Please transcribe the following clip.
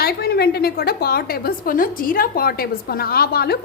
అయిపోయిన వెంటనే కూడా పావు టేబుల్ స్పూన్ జీరా, పావు టేబుల్ స్పూన్ ఆవాలు,